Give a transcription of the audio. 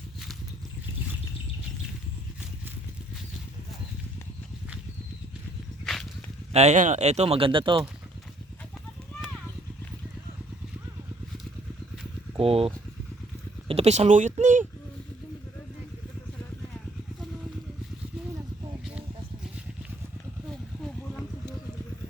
Ayan, eto maganda to. Ko. Ito pa yung saluyot ni. Tubo lang siguro.